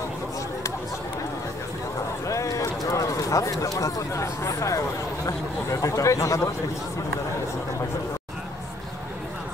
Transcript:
Завтра.